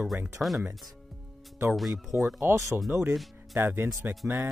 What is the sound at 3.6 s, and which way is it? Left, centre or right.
Speech, right.